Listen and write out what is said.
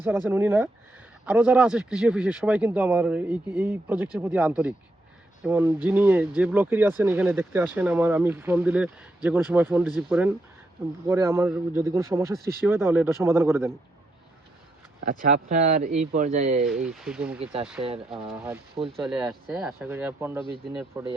Sir আছেন উনি না, আরও যারা আছে কৃষি অফিসে সবাই কিন্তু আমার এই এই প্রজেক্টের প্রতি আন্তরিক। যেমন যিনি যে ব্লকেরই আছেন এখানে দেখতে আসেন, আমি ফোন দিলে যে কোনো সময় ফোন রিসিভ করেন, পরে আমার যদি কোনো সমস্যার সৃষ্টি হয় তাহলে এটা সমাধান করে দেন। আচ্ছা, আপনার এই পর্যায়ে এই সূর্যমুখী চাষের হয়তো ফুল চলে আসছে, আশা করি আর 15-20 দিনের পরে।